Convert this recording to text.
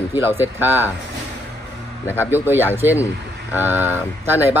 อยู่ที่เราเซตค่า นะครับ ยกตัวอย่างเช่น ถ้าในบ้าน